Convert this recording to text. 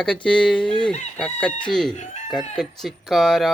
കക്കച്ചി കക്കച്ചി കക്കച്ചിക്കാര.